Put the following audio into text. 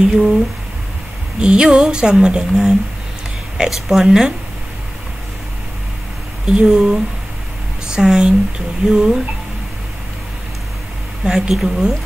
U du sama dengan eksponen U sin 2U bagi 2.